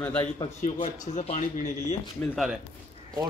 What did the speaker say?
ताकि पक्षियों को अच्छे से पानी पीने के लिए मिलता रहे। और।